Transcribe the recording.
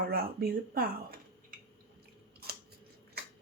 เหรอมีหรือเปล่า